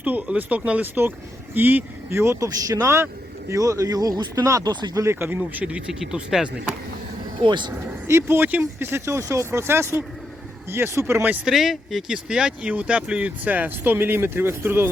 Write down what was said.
Листок на листок, і його товщина, його густина досить велика, він взагалі, дивіться, який товстезний. Ось. І потім, після цього всього процесу, є супермайстри, які стоять і утеплюють це 100 мм.